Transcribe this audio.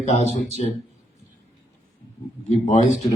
কাজ হচ্ছে give voice to.